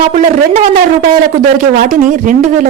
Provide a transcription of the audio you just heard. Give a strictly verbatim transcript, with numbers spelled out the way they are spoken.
షాపుల్లో రెండు వందల రూపాయలకు దొరికే వాటిని రెండు వేల.